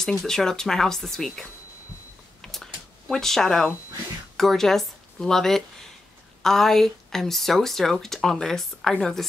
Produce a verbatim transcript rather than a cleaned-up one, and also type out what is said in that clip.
Things that showed up to my house this week. Witch Shadow. Gorgeous. Love it. I am so stoked on this. I know this